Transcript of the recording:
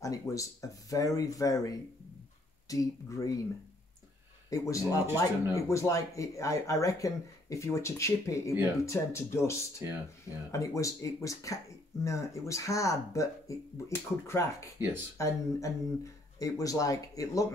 And it was a very, very deep green. It was like I reckon if you were to chip it, it would be turned to dust. Yeah, yeah. And it was hard, but it could crack. Yes. And it was like, it looked.